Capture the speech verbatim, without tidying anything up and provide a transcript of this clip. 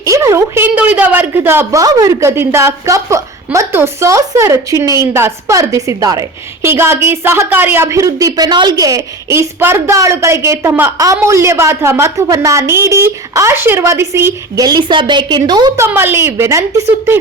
ಇವರು ಹಿಂದುಳಿದ ವರ್ಗದ ಬ ವರ್ಗದಿಂದ ಕಪ್ ಮತ್ತು ಸಾಸರ್ ಚಿಹ್ನೆಯಿಂದ ಸ್ಪರ್ಧಿಸಿದ್ದಾರೆ. ಹೀಗಾಗಿ ಸಹಕಾರಿ ಅಭಿವೃದ್ಧಿ ಪೆನಾಲ್ಗೆ ಈ ಸ್ಪರ್ಧಾಳುಗಳಿಗೆ ತಮ್ಮ ಅಮೂಲ್ಯವಾದ ಮತವನ್ನ ನೀಡಿ ಆಶೀರ್ವದಿಸಿ ಗೆಲ್ಲಿಸಬೇಕೆಂದು ತಮ್ಮಲ್ಲಿ ವಿನಂತಿಸುತ್ತೇವೆ.